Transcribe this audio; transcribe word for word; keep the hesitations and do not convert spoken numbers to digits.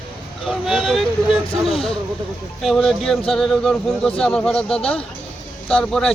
আমার মেয়েটা একটু দেখছে না। এবারে ডিএম স্যারের যখন ফোন করছে আমার পাড়ার দাদা, তারপরে।